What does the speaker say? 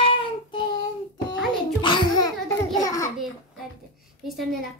Ale, giù, te lo devo dire che devi stare nella